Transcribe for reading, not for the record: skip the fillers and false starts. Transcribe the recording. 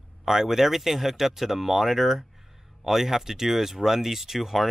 All right, with everything hooked up to the monitor, all you have to do is run these two harnesses.